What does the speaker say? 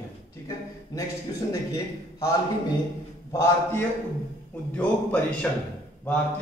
ठीक है, next question देखिए, हाल ही में भारतीय उद्योग परिसंघ, भारतीय